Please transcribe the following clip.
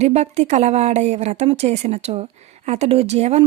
హరిభక్తి కలవాడై వ్రతము చేసినచో అతడు.